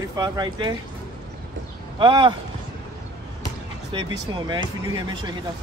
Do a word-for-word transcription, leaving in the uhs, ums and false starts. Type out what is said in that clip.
Five right there. Ah, stay beast mode, man. If you're new here, make sure you hit that.